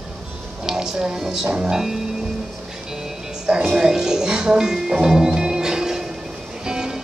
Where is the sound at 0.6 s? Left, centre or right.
Centre.